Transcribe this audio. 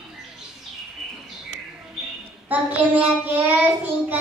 Porque me quedé sin.